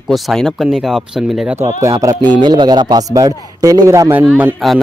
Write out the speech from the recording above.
आपको sign up करने का ऑप्शन मिलेगा, तो आपको यहाँ पर अपनी ईमेल वगैरह, password, Telegram and.